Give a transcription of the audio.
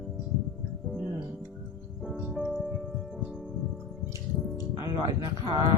อร่อยนะคะ